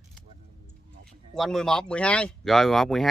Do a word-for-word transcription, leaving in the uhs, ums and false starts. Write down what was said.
Hoành mười một, mười hai. Rồi mười một, mười hai.